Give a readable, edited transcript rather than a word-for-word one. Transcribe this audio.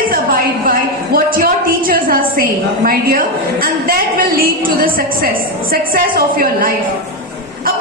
Abide by what your teachers are saying, my dear, and that will lead to the success of your life.